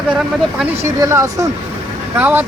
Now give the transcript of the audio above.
घरांमध्ये पाणी शिरलेलं असून गावात.